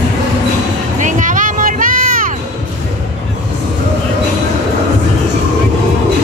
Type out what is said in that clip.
Venga, vamos, va.